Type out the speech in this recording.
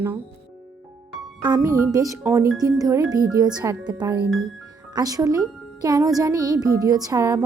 আমি বেশ অনেক দিন ধরে ভিডিও ছাড়তে পারিনি। আসলে কেন জানি ভিডিও ছাড়ার।